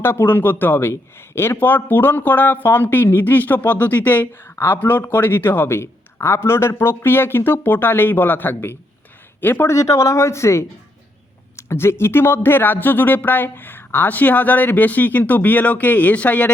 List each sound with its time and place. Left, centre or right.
0.0 s a man's voice: left
9.7 s speech: left; by 16.5 s centre